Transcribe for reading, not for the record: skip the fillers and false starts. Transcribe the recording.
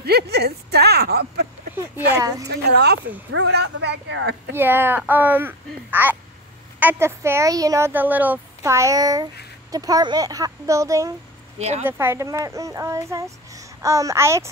Just stop. Yeah. I just took it off and threw it out in the backyard. Yeah, at the fair, you know, the little fire department building? Yeah. The fire department always has. I